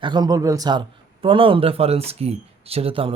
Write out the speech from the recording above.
এখন বলবেন, sir, pronoun reference কি, সেটা তো আমরা